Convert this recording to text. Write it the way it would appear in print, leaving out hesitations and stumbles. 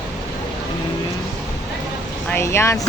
Ayan.